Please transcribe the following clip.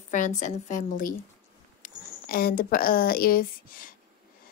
Friends and family. And if.